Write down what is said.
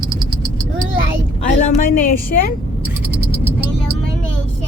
You like I love my nation. I love my nation.